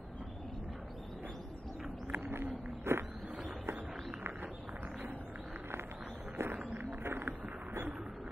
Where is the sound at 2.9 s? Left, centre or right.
Right.